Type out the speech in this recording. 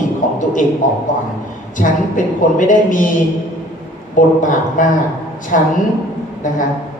ของตัวเองออกก่อน ฉันเป็นคนไม่ได้มี บทบาทมาก ฉัน นะคะ